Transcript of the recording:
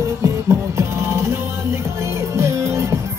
모여 너와 내 거리는.